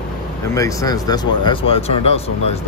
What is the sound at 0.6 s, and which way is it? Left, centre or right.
Speech, centre.